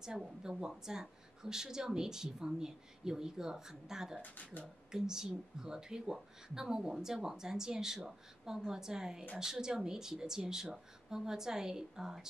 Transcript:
在我们的网站和社交媒体方面有一个很大的一个更新和推广。那么我们在网站建设，包括在社交媒体的建设，包括在。